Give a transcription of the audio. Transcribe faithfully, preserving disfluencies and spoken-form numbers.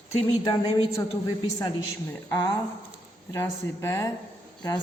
Tymi danymi, co tu wypisaliśmy. A razy B razy.